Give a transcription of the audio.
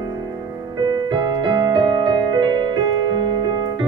(no speech)